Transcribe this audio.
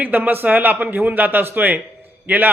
धम्मसहल आपण घेऊन जात असतोय. गेल्या.